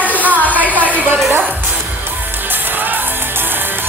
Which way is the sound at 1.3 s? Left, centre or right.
Right.